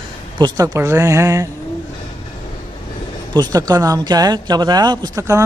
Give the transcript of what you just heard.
पुस्तक पढ़ रहे हैं। पुस्तक का नाम क्या है? क्या बताया पुस्तक का नाम?